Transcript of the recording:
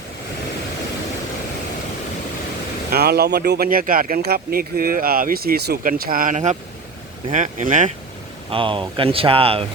เอาเรามาดูบรรยากาศกันครับ นี่คือวิธีสูบกัญชานะครับ นะฮะเห็นไหม อ๋อกัญชา